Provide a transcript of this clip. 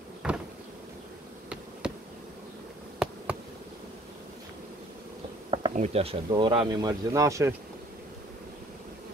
Uite așa, două rame mărginașe.